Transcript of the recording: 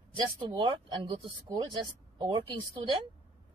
Just to work and go to school, just a working student?